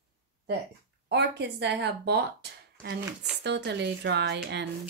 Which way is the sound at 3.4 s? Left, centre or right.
Right.